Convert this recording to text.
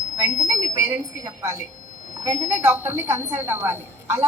వెంటనే మీ పేరెంట్స్కి చెప్పాలి, వెంటనే డాక్టర్ని కన్సల్ట్ అవ్వాలి. అలా.